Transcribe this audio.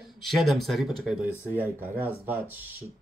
Siedem serii, poczekaj, bo jest jajka. Raz, dwa, trzy,